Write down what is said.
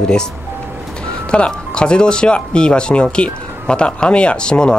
です。ただ風通しはいい場所に置き、また雨や霜の